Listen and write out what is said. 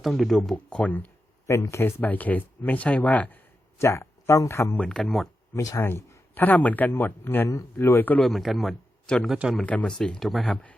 ต้องดูดวงบุคคลเป็นเคส by เคสไม่ใช่ว่า จะต้องทำเหมือนกันหมด ไม่ใช่ ถ้าทำเหมือนกันหมด งั้นรวยก็รวยเหมือนกันหมด จนก็จนเหมือนกันหมดสิถูกไหมครับ